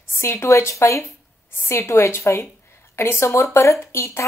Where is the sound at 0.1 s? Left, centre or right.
Left.